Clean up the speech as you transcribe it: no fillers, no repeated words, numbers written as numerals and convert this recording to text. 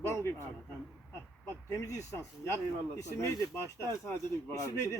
Kurban olayım sana. Abi, Heh, bak temiz insansın. Yapma. Eyvallah. İsim neydi başta? Ben sana dedim ki bak abi, İsim neydi?